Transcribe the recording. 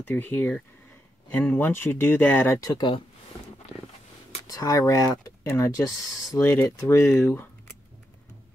Through here. And once you do that, I took a tie wrap and I just slid it through.